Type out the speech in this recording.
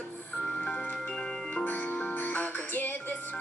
Yeah, this.